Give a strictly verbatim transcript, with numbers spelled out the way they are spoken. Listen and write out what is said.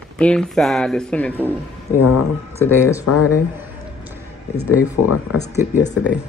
Inside the swimming pool. Y'all, today is Friday. It's day four. I skipped yesterday.